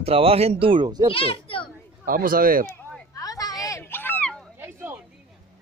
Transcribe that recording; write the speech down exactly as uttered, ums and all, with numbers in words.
Trabajen duro, ¿cierto? Vamos a ver. Vamos a ver.